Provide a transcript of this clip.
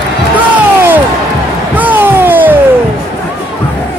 No! No!